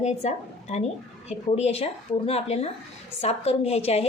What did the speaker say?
घ्यायचा आणि हे फोडी अशा पूर्ण आपल्याला साफ करून घ्यायच्या आहे.